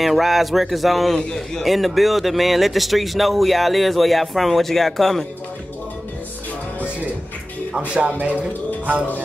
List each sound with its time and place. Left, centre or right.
0.0 s speech: centre
8.2 s speech: right